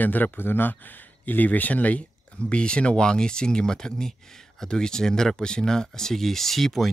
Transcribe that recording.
ꯆꯦꯟꯊꯔꯛꯄꯗꯨꯅ ꯏꯂꯤꯚꯦꯁꯟ ꯂꯩ꯫ ꯕꯤꯁꯤꯅ ꯋꯥꯡꯉꯤ, ꯆꯤꯡꯒꯤ ꯃꯊꯛꯅꯤ꯫ ꯑꯗꯨꯒꯤ ꯆꯦꯟꯊꯔꯛꯄꯁꯤꯅ ꯑꯁꯤꯒꯤ ꯁꯤ ꯄꯣꯏꯟ꯫